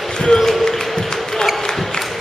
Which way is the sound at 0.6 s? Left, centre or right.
Centre.